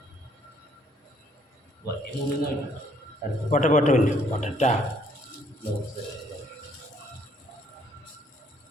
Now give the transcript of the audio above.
വലിയ മുറിയൊന്നും. പോട്ടെ പോട്ടെ, പിന്നെ പോട്ടെട്ടാ.